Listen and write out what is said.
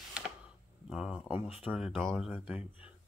Almost $30, I think.